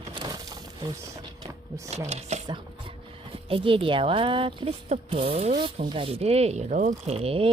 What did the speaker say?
못 씌웠어. 자, 에게리아와 크리스토프 분갈이를 이렇게.